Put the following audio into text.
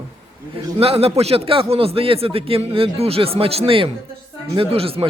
На початках воно здається таким не дуже смачним. Не дуже смачним.